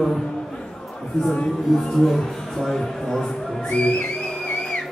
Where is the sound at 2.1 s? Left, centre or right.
Centre.